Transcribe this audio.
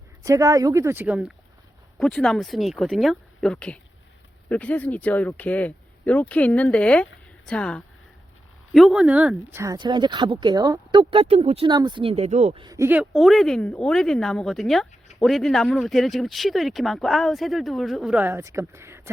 제가 여기도 지금 고추나무 순이 있거든요. 요렇게 새순 있죠. 요렇게 있는데, 자, 요거는, 자, 제가 이제 가볼게요. 똑같은 고추나무 순인데도 이게 오래된 나무거든요. 오래된 나무는 밑에는 지금 취도 이렇게 많고, 아우, 새들도 울어요, 지금. 자,